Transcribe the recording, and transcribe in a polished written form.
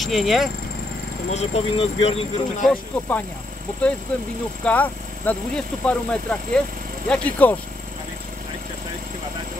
Ciśnienie. To może powinno zbiornik wyrównać. Koszt kopania, bo to jest głębinówka, na 20 paru metrach jest. Jaki koszt? 26 chyba metrów.